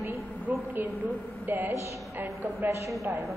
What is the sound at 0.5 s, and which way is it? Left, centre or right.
A woman's voice, right.